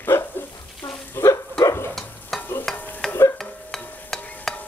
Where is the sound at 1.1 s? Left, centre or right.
Left.